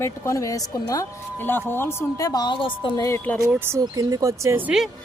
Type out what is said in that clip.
పెట్టుకొని వేసుకున్నా. ఇలా హోల్స్ ఉంటే బాగా వస్తున్నాయి. ఇట్లా రూట్స్ కిందికి వచ్చేసి.